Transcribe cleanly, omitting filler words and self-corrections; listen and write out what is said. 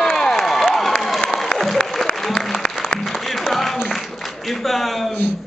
If